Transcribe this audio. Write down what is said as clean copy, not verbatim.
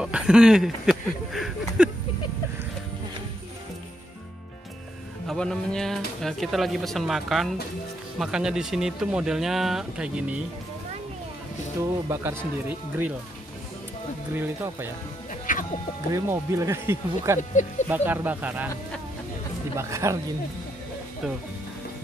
Apa namanya? Kita lagi pesan makan. Makannya di sini tuh modelnya kayak gini. Itu bakar sendiri, grill. Grill itu apa ya? Grill mobil kali, bukan, bakar-bakaran. Dibakar gini. Tuh.